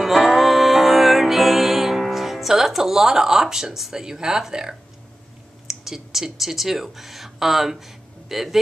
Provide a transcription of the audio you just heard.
Morning. So that's a lot of options that you have there to do.